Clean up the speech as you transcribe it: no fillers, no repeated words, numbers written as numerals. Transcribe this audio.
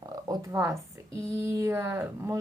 от вас. І